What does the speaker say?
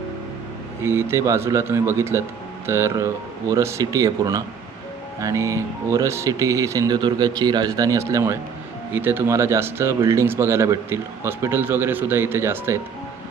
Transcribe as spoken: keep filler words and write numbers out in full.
ही इथे बाजूला तुम्ही बघितलं तर ओरस सिटी आहे पूर्ण आणि ओरस सिटी ही सिंधुदुर्गाची राजधानी असल्यामुळे इथे तुम्हाला जास्त बिल्डिंग्स बघायला भेटतील. हॉस्पिटल्स वगैरे सुद्धा इथे जास्त आहेत.